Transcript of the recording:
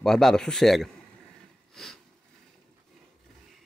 Barbara, sossega.